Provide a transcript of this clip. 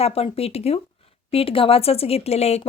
आपण पीठ घेऊ. पीठ गव्हाचंच घेतलेलं आहे. एक.